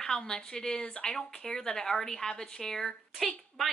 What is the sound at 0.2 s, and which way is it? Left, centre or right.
Speech, centre.